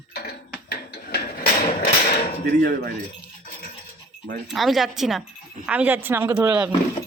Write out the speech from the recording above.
বেরিয়ে যাবে বাইরে। আমি যাচ্ছি না, আমি যাচ্ছি না, আমাকে ধরে লাভ নেই।